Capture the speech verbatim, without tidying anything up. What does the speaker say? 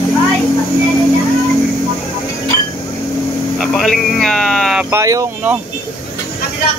Napakaling uh, payong, no?